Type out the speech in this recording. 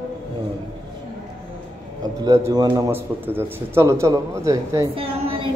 আব্দুল্লাহ জুমার নামাজ পড়তে যাচ্ছে। চলো চলো যাই যাই।